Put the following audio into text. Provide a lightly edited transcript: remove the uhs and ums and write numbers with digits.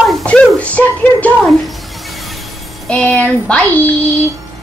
1, 2, step, you're done. And bye.